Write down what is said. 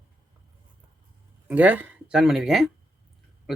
இங்கே ஜாயின் பண்ணியிருக்கேன்.